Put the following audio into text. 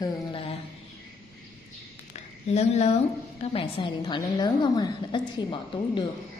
Thường là lớn lớn, các bạn xài điện thoại lớn lớn không à, ít khi bỏ túi được.